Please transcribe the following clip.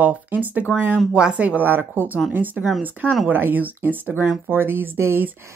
Off Instagram. Well, I save a lot of quotes on Instagram. It's kind of what I use Instagram for these days.